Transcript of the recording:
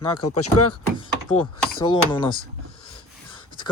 На колпачках. По салону у нас.